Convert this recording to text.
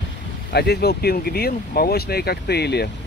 А здесь был пингвин, молочные коктейли.